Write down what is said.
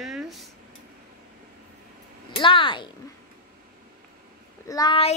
Lime. Lime.